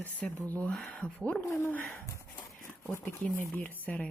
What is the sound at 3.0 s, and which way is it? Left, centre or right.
Speech, left.